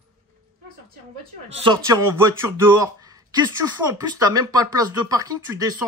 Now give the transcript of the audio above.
Non, sortir en voiture. Sortir en voiture dehors. Qu'est-ce que tu fous? En plus, t'as même pas de place de parking, tu descends.